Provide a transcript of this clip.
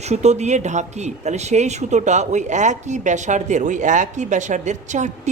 সুতো দিয়ে ঢাকি, তাহলে সেই সুতোটা ওই একই ব্যাসার্ধের চারটি।